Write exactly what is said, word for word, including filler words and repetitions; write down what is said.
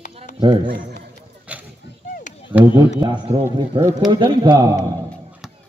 First. No good. Castro prepare for the rebound.